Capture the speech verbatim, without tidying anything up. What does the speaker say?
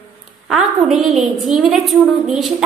ആ കുടിലിലെ ജീവിതച്ചൂടു വീശി.